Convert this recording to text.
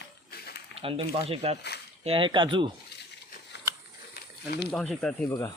आणि तुम्ही पाहू शकतात, हे आहे काजू. आणि तुम्ही पाहू शकतात, हे बघा.